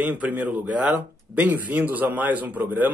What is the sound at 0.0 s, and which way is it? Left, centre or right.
Speech, right.